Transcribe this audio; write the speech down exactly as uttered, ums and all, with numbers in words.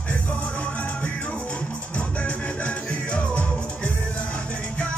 El coronavirus, no te metas en lío, quédate en casa.